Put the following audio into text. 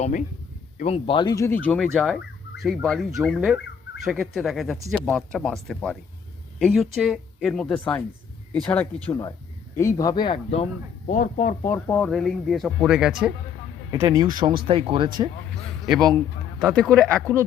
জমে এবং বালি যদি জমে যায়, সেই বালি জমলে সেক্ষেত্রে দেখা যাচ্ছে যে বাঁধটা বাঁচতে পারে। এই হচ্ছে এর মধ্যে সায়েন্স, এছাড়া কিছু নয়। এইভাবে একদম পর পর পর পর রেলিং দিয়ে সব পড়ে গেছে। এটা নিউজ সংস্থাই করেছে এবং তাতে করে এখনও।